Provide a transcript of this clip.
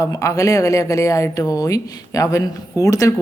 അകലെ അകലെ അകലെയായിട്ട് പോയി അവൻ കൂടുതൽ.